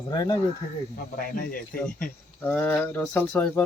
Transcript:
ગભરાઈ ના જાય થઈ જાય. ગભરાઈ ના જાય. Russell's wiper.